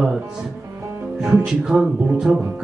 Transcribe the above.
Şu çıkan buluta bak.